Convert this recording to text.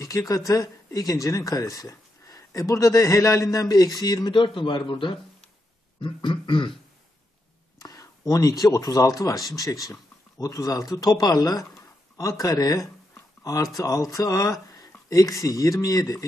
2 katı ikincinin karesi. Burada da helalinden bir eksi 24 mü var burada? 12, 36 var Şimşekçim. 36 toparla. A kare artı 6A eksi 27.